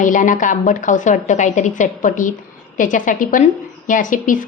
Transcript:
महिलांना का आंबट खाऊसं वाटतं काहीतरी चटपटीत, त्याच्यासाठी पण हे असे पीस.